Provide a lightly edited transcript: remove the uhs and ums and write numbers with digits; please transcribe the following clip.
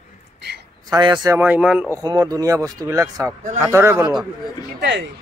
চাই আছে আমাৰ ইমান অসমৰ ধুনীয়া বস্তুবিলাক চাওক, হাতৰে বনোৱা।